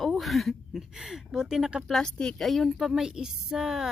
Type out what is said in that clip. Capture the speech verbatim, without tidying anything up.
Oh, buti naka-plastic. Ayun pa, may isa.